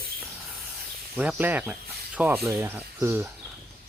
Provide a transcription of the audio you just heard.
แวบแรกเนี่ยชอบเลยนะฮะคือ